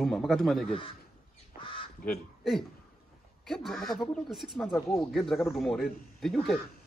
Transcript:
Makatuma negedhi. Gedi. Hey, gedhi makabva kuno 6 months ago, gedhi rakatodhuma already. The new gate.